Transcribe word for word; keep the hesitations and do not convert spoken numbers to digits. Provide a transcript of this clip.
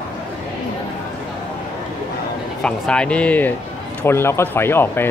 ฝั่งซ้ายนี่ชนแล้วก็ถอยออกไป